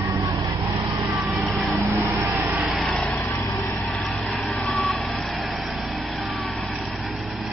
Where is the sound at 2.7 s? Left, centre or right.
Centre.